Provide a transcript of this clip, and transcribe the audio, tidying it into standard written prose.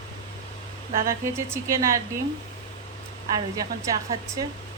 দাদা খেয়েছে চিকেন আর ডিম, আর ওই যে এখন চা খাচ্ছে।